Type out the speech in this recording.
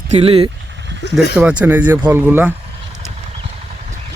তিলি দেখতে পাচ্ছেন এই যে ফলগুলা।